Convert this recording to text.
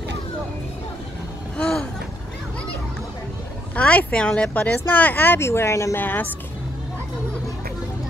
I found it, but it's not Abby wearing a mask.